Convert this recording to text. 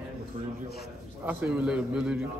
Recruited you? I say relatability.